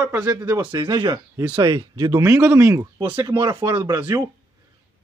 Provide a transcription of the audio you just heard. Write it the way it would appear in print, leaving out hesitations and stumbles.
Prazer atender vocês, né, Jean? Isso aí, de domingo a domingo. Você que mora fora do Brasil,